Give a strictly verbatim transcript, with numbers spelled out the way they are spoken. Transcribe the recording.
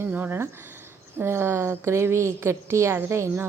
ನೋಡೋಣ. ಗ್ರೇವಿ ಗಟ್ಟಿ ಆದರೆ ಇನ್ನೂ.